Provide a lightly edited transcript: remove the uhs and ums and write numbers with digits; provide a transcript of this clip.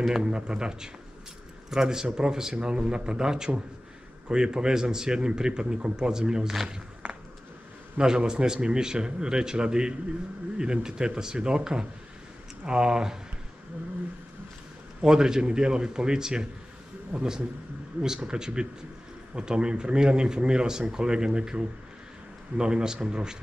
NN napadač. Radi se o profesionalnom napadaču koji je povezan s jednim pripadnikom podzemlja u Zagrebu. Nažalost, ne smijem više reći radi identiteta svjedoka, a određeni dijelovi policije, odnosno USKOK-a će biti o tome informirani. Informirao sam kolege neke u novinarskom društvu.